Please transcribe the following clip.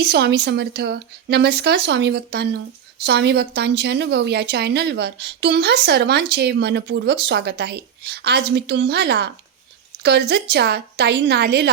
स्वामी समर्थ. नमस्कार स्वामी भक्तांनो, स्वामी भक्तांचे अनुभव या चॅनलवर तुम्हा सर्वांचे मनपूर्वक स्वागत आहे. आज मी तुम्हाला कर्जतच्या ताई नालेला.